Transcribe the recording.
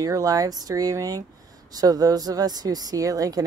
You're live streaming, so those of us who see it like an